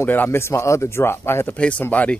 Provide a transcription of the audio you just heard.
That I missed my other drop. I had to pay somebody.